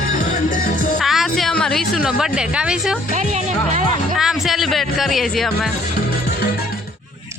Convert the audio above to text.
આ છે અમાર વિશુનો બર્થડે. કા વિશુ? આમ સેલિબ્રેટ કરીએ છીએ અમે.